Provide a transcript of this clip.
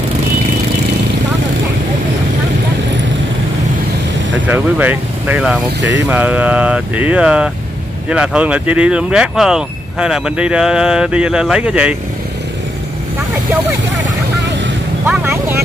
Thật sự quý vị, đây là một chị mà chỉ vậy là thường là chị đi lụm rác phải không? Hay là mình đi lấy cái gì? Con là chú chứ mà đã mai. Con ở nhà.